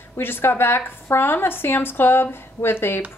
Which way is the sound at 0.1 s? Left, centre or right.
Left.